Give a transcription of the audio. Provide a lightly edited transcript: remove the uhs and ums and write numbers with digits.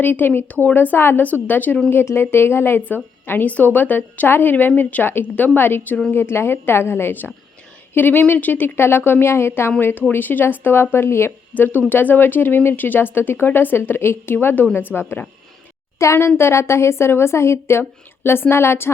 इथे मी थोडंसं आलंसुद्धा चिरून घेतलं आहे, ते घालायचं आणि सोबतच 4 हिरव्या मिरच्या एकदम बारीक चिरून घेतल्या आहेत त्या घालायच्या. हिरवी मिरची तिखटाला कमी आहे त्यामुळे थोडीशी जास्त वापरली आहे. जर तुमच्याजवळची हिरवी मिरची जास्त तिखट असेल तर 1 किंवा 2च वापरा. त्यानंतर आता हे सर्व साहित्य लसणाला छान.